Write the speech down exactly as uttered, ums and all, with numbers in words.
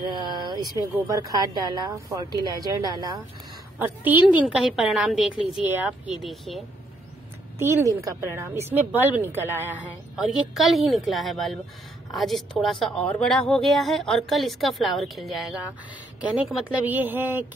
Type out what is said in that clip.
इसमें गोबर खाद डाला, फर्टिलाइजर डाला और तीन दिन का ही परिणाम देख लीजिए आप। ये देखिए तीन दिन का परिणाम, इसमें बल्ब निकल आया है और ये कल ही निकला है बल्ब। आज इस थोड़ा सा और बड़ा हो गया है और कल इसका फ्लावर खिल जाएगा। कहने का मतलब ये है।